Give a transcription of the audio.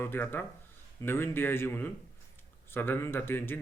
होते. आता नवीन DIG म्हणून सदानंद दाते यांची.